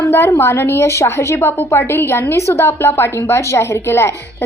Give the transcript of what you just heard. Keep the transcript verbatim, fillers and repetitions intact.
आमदार माननीय शहाजी बापू पाटील यांनी सुद्धा आपला पाठिंबा जाहीर केलाय.